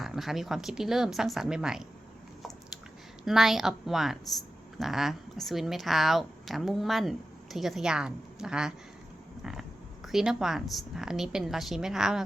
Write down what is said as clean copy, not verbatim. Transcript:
ๆนะคะ มีความคิดที่เริ่มสร้างสรรค์ใหม่ๆ Nine of Wands นะคะอัศวินไม้เท้ามุ่งมั่นทะเยอทะยานนะคะ Queen of Wands นะคะอันนี้เป็นราชินีไม้เท้านะ